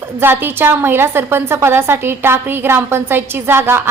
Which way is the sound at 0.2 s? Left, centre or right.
Right.